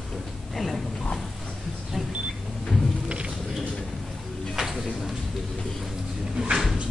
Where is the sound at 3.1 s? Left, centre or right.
Right.